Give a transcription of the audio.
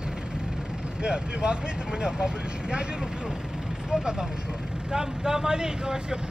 Нет, ты возьмите меня поближе. Я беру, беру. Сколько там еще? Там да маленько вообще.